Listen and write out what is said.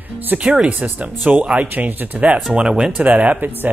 Security System. So I changed it to that. So when I went to that app, it said